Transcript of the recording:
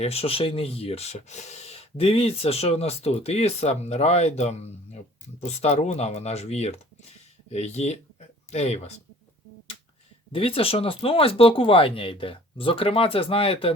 Якщо ще й не гірше. Дивіться, що у нас тут. Іса, Райдо, пуста руна, вона ж Вірд. Є Ейвас. Дивіться, що у нас. Ну, ось блокування йде. Зокрема, це, знаєте,